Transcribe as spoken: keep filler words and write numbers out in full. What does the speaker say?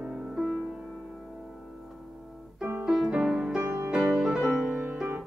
(no speech)